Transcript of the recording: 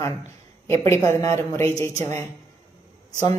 எப்படி 16 முறை ஜெயிச்சவன்? சொந்த